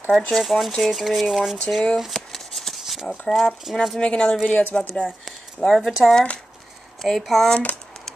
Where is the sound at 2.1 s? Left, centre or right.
Centre.